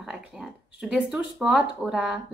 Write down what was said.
Erklärt. Studierst du Sport oder